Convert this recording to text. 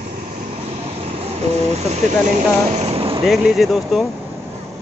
तो सबसे पहले इनका देख लीजिए दोस्तों।